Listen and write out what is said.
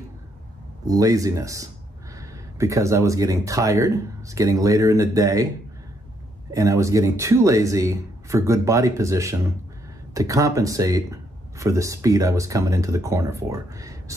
Laziness. Because I was getting tired, it was getting later in the day, and I was getting too lazy for good body position to compensate for the speed I was coming into the corner for.